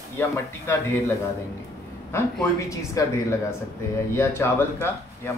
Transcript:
या मट्टी का ढेर लगा देंगे। हाँ, कोई भी चीज़ का ढेर लगा सकते हैं, या चावल का या।